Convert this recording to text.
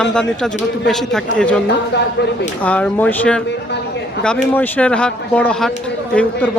আমদানিটা যেহেতু বেশি থাকে এই জন্য। আর মহিষের গাভী মহিষের হাট বড় হাট এই উত্তর।